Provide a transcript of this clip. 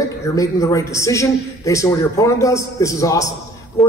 You're making the right decision based on what your opponent does. This is awesome. But we're